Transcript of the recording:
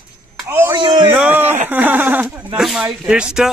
Oh, no! Now my turn. It's